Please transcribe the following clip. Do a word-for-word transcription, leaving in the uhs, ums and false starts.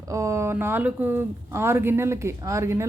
నాలుగు ఆరు గిన్నెలకి ఆరు గిన్నెలు.